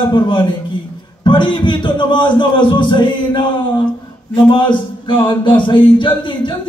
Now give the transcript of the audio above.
परवाह नहीं की। पढ़ी भी तो नमाज ना वज़ू सही, ना नमाज का अंदाज़ सही, जल्दी जल्दी।